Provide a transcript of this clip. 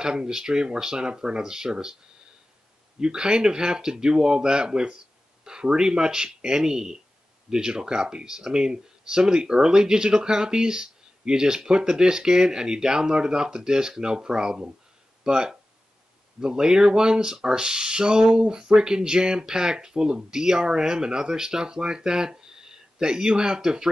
Having to stream or sign up for another service. You kind of have to do all that with pretty much any digital copies. I mean, some of the early digital copies, you just put the disc in and you download it off the disc, no problem. But the later ones are so freaking jam-packed full of DRM and other stuff like that, that you have to